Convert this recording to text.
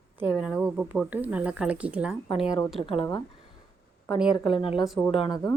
தேவையான அளவு உப்பு போட்டு நல்லா கலக்கிக்கலாம். பணியாரம் ஊற்றுற கலவை. பணியார கல் நல்லா சூடானதும்.